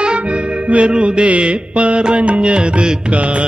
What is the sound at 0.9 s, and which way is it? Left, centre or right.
Mantra, right.